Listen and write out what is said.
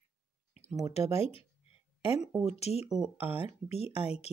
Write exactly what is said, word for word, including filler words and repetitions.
Motorbike, M O T O R B I K.